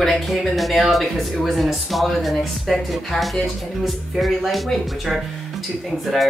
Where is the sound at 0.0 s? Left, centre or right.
Centre.